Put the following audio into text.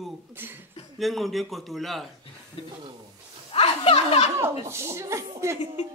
Lengqondo egodolayo.